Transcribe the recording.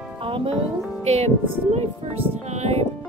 Omu, and this is my first time.